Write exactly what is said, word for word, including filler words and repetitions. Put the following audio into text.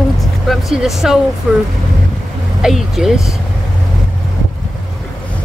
We haven't seen a soul for ages.